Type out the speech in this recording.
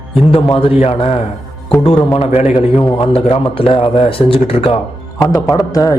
இந்த மாதிரியான கொடூரமான வேலைகளையும் அந்த கிராமத்தில் அவ செஞ்சுக்கிட்டு இருக்கா. அந்த படத்தை